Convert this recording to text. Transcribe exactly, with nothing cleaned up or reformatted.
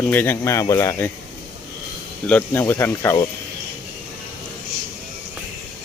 นก็ยังมาบ่หลาย รถยังบ่ทันเข้า